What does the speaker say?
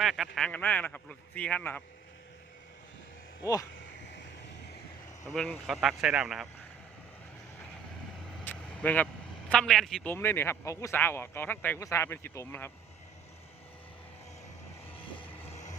มากกัดหางกันมากนะครับรถสี่คันนะครับ โอ้ มาเบิ้งเขาตักใส่ดำนะครับ เบิ้งครับซ้ำแลนขี่ตุ่มเลยนี่ครับเอาคู่สาออกเอาทั้งแต่คู่สาเป็นขี่ตุ่มนะครับ